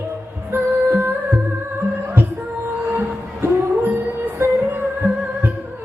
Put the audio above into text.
สามสองคุณสรัง